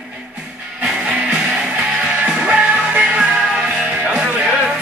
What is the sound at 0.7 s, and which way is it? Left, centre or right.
Music, right.